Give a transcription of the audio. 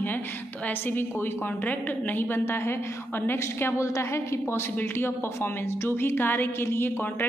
है, तो ऐसे भी कोई कॉन्ट्रैक्ट नहीं बनता है। और नेक्स्ट क्या बोलता है कि possibility of performance, जो भी कार्य के लिए कॉन्ट्रैक्ट।